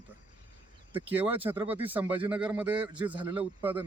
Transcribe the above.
तर केवळ छत्रपती संभाजीनगरमध्ये जे झालेलं उत्पादन.